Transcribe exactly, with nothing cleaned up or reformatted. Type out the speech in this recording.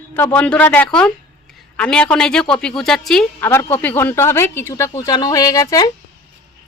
তো বন্ধুরা দেখো, আমি এখন এই যে কপি কুচাচ্ছি, আবার কপি ঘন্ট হবে, কিছুটা কুচানো হয়ে গেছে।